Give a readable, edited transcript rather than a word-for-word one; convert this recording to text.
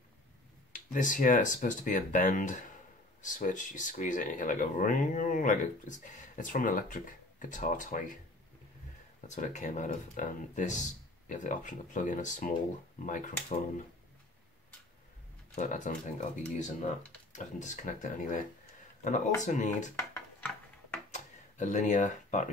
This here is supposed to be a bend switch. You squeeze it and you hear like a ring, it's from an electric guitar toy. That's what it came out of. And this, you have the option to plug in a small microphone, but I don't think I'll be using that. I didn't disconnect it anyway. And I also need a linear battery.